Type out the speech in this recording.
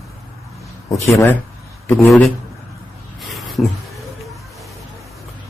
โอเคไหมยกนิ้วดิ